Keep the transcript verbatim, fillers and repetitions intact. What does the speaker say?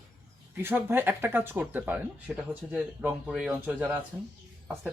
কৃষক ভাই একটা কাজ করতে পারেন, সেটা হচ্ছে যে রংপুর এই অঞ্চলে যারা আছেন আস্তে।